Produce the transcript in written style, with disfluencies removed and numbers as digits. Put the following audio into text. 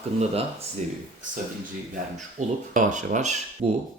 Hakkında da size bir kısa bilgi vermiş olup yavaş yavaş bu